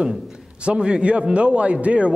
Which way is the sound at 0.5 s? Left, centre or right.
Right.